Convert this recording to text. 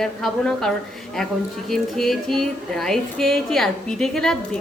আর খাবো না, কারণ এখন চিকেন খেয়েছি, রাইস খেয়েছি, আর পিঠে খেলে আর।